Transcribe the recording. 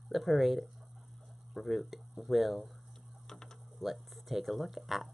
The parade route will, let's take a look at.